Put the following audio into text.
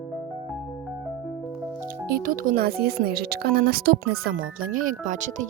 І тут у нас є знижечка на наступне замовлення, як бачите,